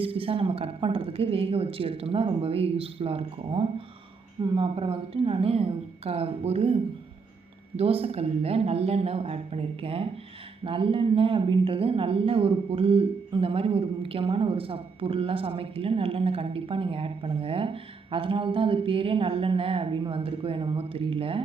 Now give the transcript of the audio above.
பீஸாக நம்ம கட் பண்ணுறதுக்கு வேக வச்சு எடுத்தோம்னா ரொம்பவே யூஸ்ஃபுல்லாக இருக்கும். அப்புறம் வந்துட்டு நான் ஒரு தோசைக்கல்லில் நல்லெண்ணெய் ஆட் பண்ணியிருக்கேன். நல்லெண்ணெய் அப்படின்றது நல்ல ஒரு பொருள். இந்த மாதிரி ஒரு முக்கியமான ஒரு பொருள்லாம் சமைக்கல நல்லெண்ணெய் கண்டிப்பாக நீங்கள் ஆட் பண்ணுங்கள். அதனால தான் அது பேரே நல்லெண்ணெய் அப்படின்னு வந்திருக்கோ என்னமோ தெரியல.